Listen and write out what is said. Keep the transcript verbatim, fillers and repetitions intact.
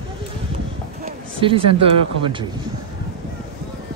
City Centre Coventry.